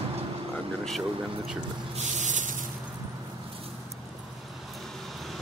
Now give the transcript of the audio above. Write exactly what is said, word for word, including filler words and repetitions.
I'm gonna show them the truth.